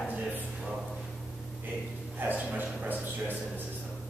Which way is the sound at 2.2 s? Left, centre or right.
Right.